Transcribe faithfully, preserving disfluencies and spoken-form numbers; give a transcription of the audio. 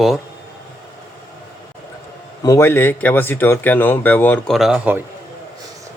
মোবাইলে ক্যাপাসিটর কেন ব্যবহার করা হয়?